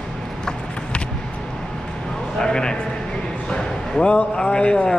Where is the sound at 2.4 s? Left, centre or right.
Centre.